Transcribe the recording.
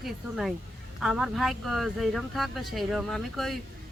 কিছু নাই, আমার ভাগ্য যেরকম থাকবে সেইরকম। আমি কই।